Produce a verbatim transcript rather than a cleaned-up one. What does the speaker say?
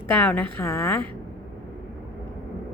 เก้า นะคะ